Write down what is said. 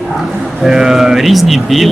Різні біль.